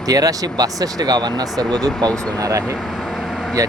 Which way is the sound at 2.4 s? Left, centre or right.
Right.